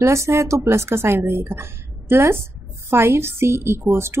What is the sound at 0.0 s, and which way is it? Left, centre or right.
A woman's voice, right.